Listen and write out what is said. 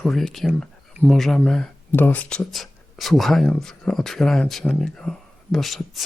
Człowiekiem możemy dostrzec, słuchając go, otwierając się na niego, dostrzec.